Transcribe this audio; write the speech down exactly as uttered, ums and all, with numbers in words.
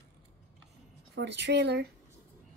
For the trailer.